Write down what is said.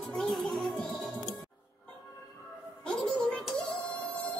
একদিন মাটি।